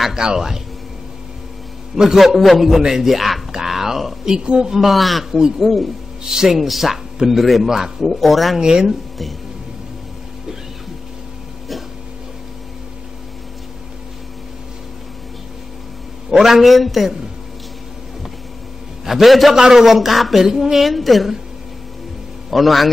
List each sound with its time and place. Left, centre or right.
0.1 s speech: centre
2.0 s speech: centre
2.2 s a man's voice: centre
3.5 s a sound: centre
4.4 s speech: right
4.6 s a man's voice: centre
5.3 s a man's voice: centre
8.5 s speech: centre
16.3 s a man's voice: centre
19.0 s a man's voice: centre
20.4 s speech: centre
20.9 s a man's voice: centre
22.5 s a man's voice: centre